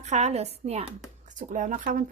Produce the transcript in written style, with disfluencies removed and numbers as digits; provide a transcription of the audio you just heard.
คะเหลือเนี่ยสุกแล้วนะคะ